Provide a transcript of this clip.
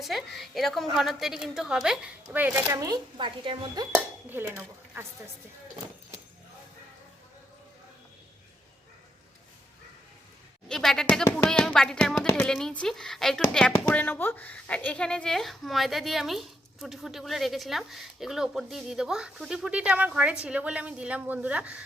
এরকম ঘনত্বেরই কিন্তু হবে। এবার এটাকে আমি বাটিটার মধ্যে ঢেলে নেবো আস্তে আস্তে। এই ব্যাটারটাকে পুরোই আমি বাটিটার মধ্যে ঢেলে নিয়েছি, আর একটু ট্যাপ করে নেবো। আর এখানে যে ময়দা দিয়ে আমি টুটি ফুটিগুলো রেখেছিলাম, এগুলো ওপর দিয়ে দিয়ে দেবো। টুটি ফুটিটা আমার ঘরে ছিল বলে আমি দিলাম বন্ধুরা।